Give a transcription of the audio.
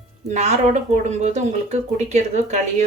நாரோடு போடும்போது உங்களுக்கு குடிக்கிறதோ களியோ.